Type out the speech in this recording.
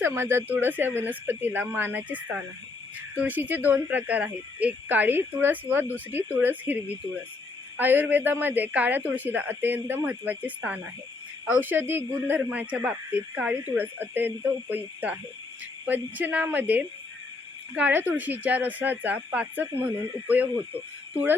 समाजात तुळस या वनस्पतीला मानाचे स्थान आहे. तुळशीचे दोन प्रकार आहेत, एक काळी तुळस व दुसरी तुळस हिरवी तुळस. आयुर्वेदामध्ये काळ्या तुळशीला अत्यंत महत्त्वाचे स्थान आहे. औषधी गुणधर्माच्या बाबतीत काळी तुळस अत्यंत उपयुक्त आहे. पचनामध्ये काळ्या तुळशीच्या रसाचा पाचक म्हणून उपयोग होतो. तुळस.